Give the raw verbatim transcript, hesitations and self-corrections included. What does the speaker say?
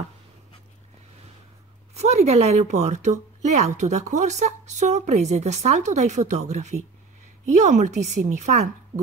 Fuori dall'aeroporto le auto da corsa sono prese d'assalto dai fotografi. Io ho moltissimi fan.